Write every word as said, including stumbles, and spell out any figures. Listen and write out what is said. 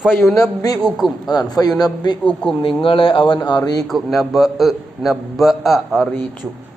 ഫയുനബ്ബി ഉക്കും, അതാണ് ഫയുനബ്ബി ഉക്കും, നിങ്ങളെ അവൻ അറിയിക്കും. നബ നബ്ബ അറിയിച്ചു.